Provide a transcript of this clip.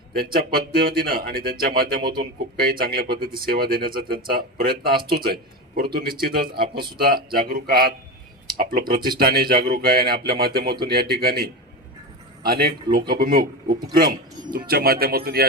त्यांच्या पद्धतीनं आणि त्यांच्या माध्यमातून खूप काही चांगल्या पद्धती सेवा देण्याचा त्यांचा प्रयत्न असतोच आहे. परंतु निश्चितच आपण सुद्धा जागरूक आहात, आपलं प्रतिष्ठानही जागरूक आहे आणि आपल्या माध्यमातून या ठिकाणी अनेक लोकाभिमुख उपक्रम तुमच्या माध्यमातून या.